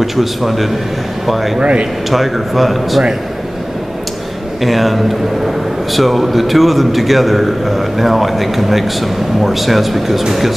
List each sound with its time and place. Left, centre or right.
0.0 s a man's voice: centre
1.6 s speech: right
2.0 s a man's voice: centre
4.6 s a man's voice: centre